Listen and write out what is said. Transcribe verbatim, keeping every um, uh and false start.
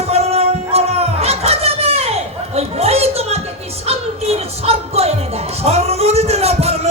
করে না অঙ্গনা। দেখা যাবে ওই বই তোমাকে কি শান্তির স্বর্গ এনে দেয়। স্বর্গ দিতে না পারলে।